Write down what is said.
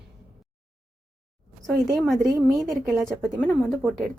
So இதே மாதிரி மீதி இருக்க எல்லா சப்பாத்தியுமே நம்ம வந்து போட்டு எடுத்து.